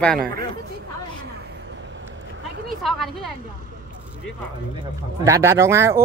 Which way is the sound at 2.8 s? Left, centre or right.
Centre.